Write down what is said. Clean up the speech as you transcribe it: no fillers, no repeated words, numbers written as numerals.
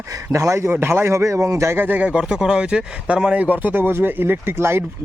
ঢালাই ঢালাই হবে এবং জায়গায় জায়গায় গর্ত করা হয়েছে। তার মানে এই গর্ততে বসবে ইলেকট্রিক লাইট।